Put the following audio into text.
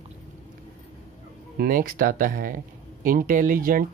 Next आता है intelligent.